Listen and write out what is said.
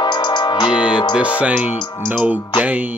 Yeah, this ain't no game.